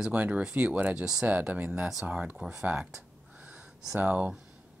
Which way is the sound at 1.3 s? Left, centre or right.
Right.